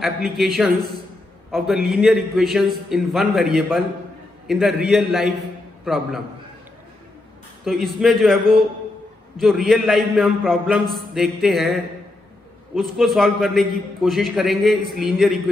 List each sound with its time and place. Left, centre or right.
0.0 s a man's voice: centre
7.6 s a man's voice: centre
12.7 s a man's voice: centre